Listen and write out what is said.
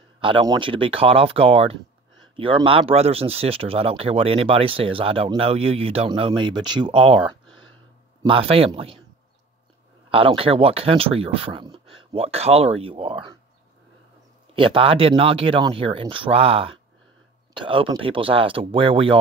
I don't want you to be caught off guard. You're my brothers and sisters. I don't care what anybody says. I don't know you. You don't know me, but you are my family. I don't care what country you're from, what color you are. If I did not get on here and try to open people's eyes to where we are,